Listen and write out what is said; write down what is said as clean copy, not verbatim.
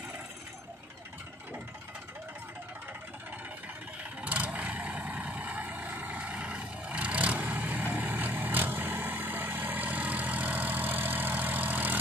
(no speech)